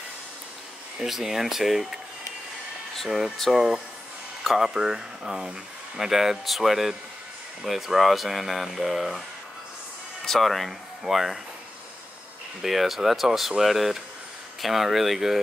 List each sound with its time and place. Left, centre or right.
1.0 s speech: centre
3.5 s speech: centre
10.2 s speech: centre
12.6 s speech: centre